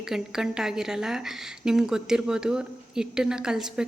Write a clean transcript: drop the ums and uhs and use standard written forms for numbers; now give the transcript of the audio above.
ಗಂಟು ಗಂಟಾಗಿರಲ್ಲ. ನಿಮ್ಗೆ ಗೊತ್ತಿರ್ಬೋದು, ಹಿಟ್ಟನ್ನು ಕಲಿಸ್ಬೇಕು.